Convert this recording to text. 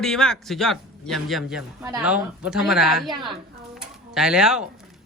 ดีมากสุดยอดเยี่ยมเยี่ยมเยี่ยม มาดาม เราบ่ธรรมดา อันนี้จ่ายหรือยังอ่ะ จ่ายแล้ว